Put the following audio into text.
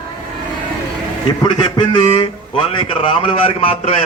ఇప్పుడు చెప్పింది ఓన్లీ ఇక్కడ రాముల వారికి మాత్రమే.